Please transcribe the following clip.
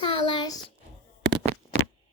Sağlar.